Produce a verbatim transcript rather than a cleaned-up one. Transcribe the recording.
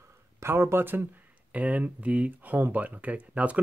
Power button and the home button, okay? Now it's gonna